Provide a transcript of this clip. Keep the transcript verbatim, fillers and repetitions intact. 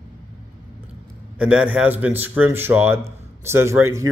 And that has been scrimshawed. It says right here.